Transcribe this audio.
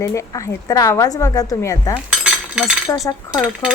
आहेत. तर आवाज बघा तुम्ही आता, मस्त असा खळखळ.